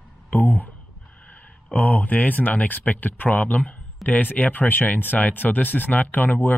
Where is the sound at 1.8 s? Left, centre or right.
Left.